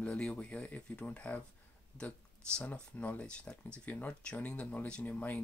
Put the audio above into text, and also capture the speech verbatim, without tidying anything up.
Similarly over here, if you don't have the sun of knowledge, that means if you're not churning the knowledge in your mind.